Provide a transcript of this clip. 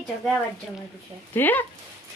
જગાવા જ જવાનું છે. હે?